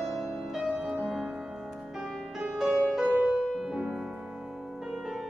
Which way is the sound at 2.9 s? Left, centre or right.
Centre.